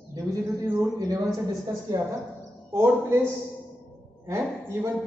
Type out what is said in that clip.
Divisibility rule 11 से discuss किया था, odd place and even.